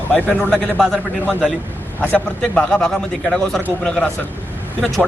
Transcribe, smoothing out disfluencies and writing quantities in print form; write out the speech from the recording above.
Pipeline रोडला गेले, बाजारपेठ निर्माण झाली. अशा प्रत्येक भागाभागामध्ये केडगावसारखं उपनगर असेल, तिथं छोट्या.